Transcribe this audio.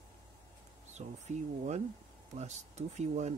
So V1 plus 2V1.